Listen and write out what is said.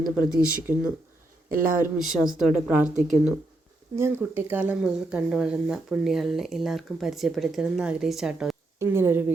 എന്ന് പ്രതീക്ഷിക്കുന്നു. എല്ലാവരും വിശ്വാസത്തോടെ പ്രാർത്ഥിക്കുന്നു. ഞാൻ കുട്ടിക്കാലം മുതൽ കണ്ടുവരുന്ന പുണ്യാളനെ എല്ലാവർക്കും പരിചയപ്പെടുത്തണമെന്ന് ആഗ്രഹിച്ചാട്ടോ ഇങ്ങനൊരു.